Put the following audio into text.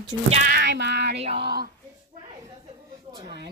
To die, Mario. Time.